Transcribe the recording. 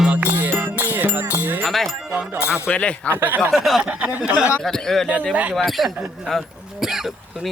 เอาไหม เอาเปิดเลย เอาเปิดกล้อง เออ เดี๋ยวมึงจะว่า เอา ตรงนี้